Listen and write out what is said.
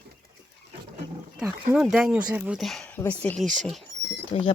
Так, ну день уже буде веселіший. То я